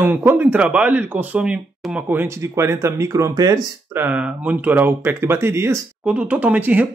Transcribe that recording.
Quando em trabalho, ele consome uma corrente de 40 microamperes para monitorar o pack de baterias. Quando totalmente em repouso,